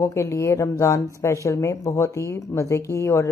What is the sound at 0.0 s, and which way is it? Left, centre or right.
Speech, left.